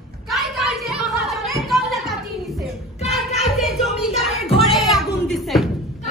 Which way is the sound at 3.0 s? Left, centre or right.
Centre.